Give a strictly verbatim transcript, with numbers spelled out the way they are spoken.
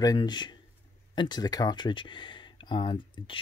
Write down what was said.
Syringe into the cartridge and